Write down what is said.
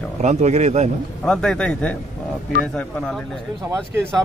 प्रांत वगैरे येत आहे ना? प्रांत इथे PI साहेब पण आलेले आहे. मुस्लिम समाज के हिसाब.